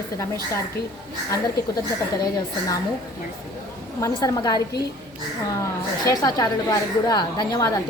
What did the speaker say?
రమేష్ గారికి అందరికీ కృతజ్ఞతలు తెలియజేస్తున్నాము. మణిశర్మ గారికి, శేషాచార్యులు గారికి కూడా ధన్యవాదాలు.